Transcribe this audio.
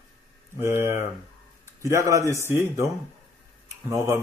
Queria agradecer, então, novamente.